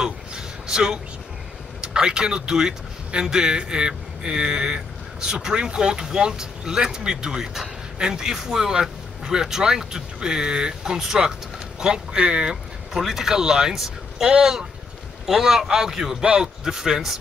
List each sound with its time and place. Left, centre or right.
0.0 s a sound: centre
1.8 s a man's voice: right
12.9 s speech: centre
13.7 s vehicle: centre
14.2 s a man's voice: centre